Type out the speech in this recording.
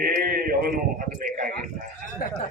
ಅವನು ಅದು ಬೇಕಾಗಿಲ್ಲ.